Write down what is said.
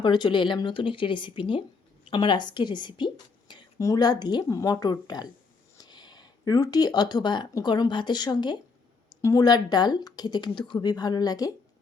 আবারও চলে এলাম নতুন একটি রেসিপি নিয়ে। আমার আজকের রেসিপি মূলা দিয়ে মটর ডাল। রুটি অথবা গরম ভাতের সঙ্গে মূলার ডাল খেতে কিন্তু খুবই ভালো লাগে।